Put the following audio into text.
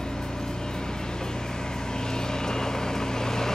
(no speech)